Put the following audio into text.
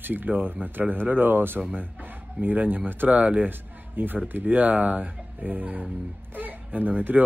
Ciclos menstruales dolorosos, migrañas menstruales, infertilidad, endometriosis.